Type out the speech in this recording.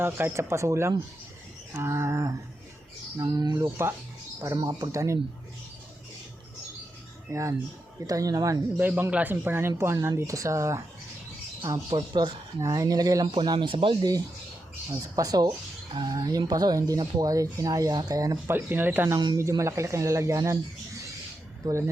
Kahit sa paso lang ng lupa para makapagtanim. Ayan, kita nyo naman, iba-ibang klaseng pananim po ang nandito sa fourth floor. Na inilagay lang po namin sa balde, sa paso. Yung paso hindi na po kasi kinaya, kaya pinalitan ng medyo malaki-laking lalagyanan. Tulad.